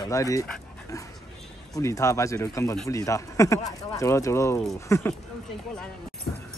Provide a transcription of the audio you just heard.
小弟弟不理他，白水流根本不理他。走了走了。走喽。